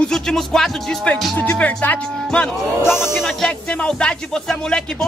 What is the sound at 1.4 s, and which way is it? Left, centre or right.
Speech, centre.